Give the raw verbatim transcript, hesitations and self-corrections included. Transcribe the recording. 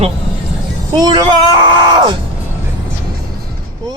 Kurwa!